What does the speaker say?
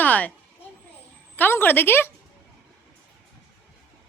হয় কেমন করে দেখি।